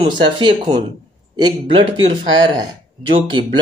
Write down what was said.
मुसफ़्फ़ी खून एक blood purifier है जो कि।